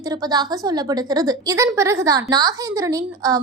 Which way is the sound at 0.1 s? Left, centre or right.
Centre.